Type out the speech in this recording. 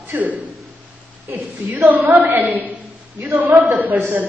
Two, if you don't love the person.